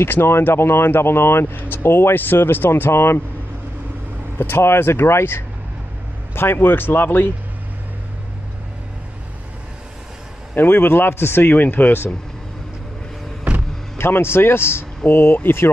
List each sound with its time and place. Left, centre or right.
0.0 s speech: left
4.4 s speech: left
10.5 s speech: left
11.5 s speech: left
13.5 s vehicle: right
13.9 s a man's voice: left